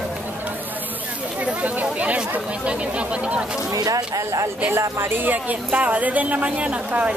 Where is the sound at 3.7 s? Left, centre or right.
Right.